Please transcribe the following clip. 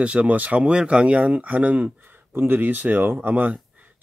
그래서 뭐 사무엘 강의하는 분들이 있어요. 아마.